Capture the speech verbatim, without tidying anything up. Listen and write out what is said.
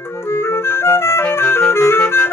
(no speech)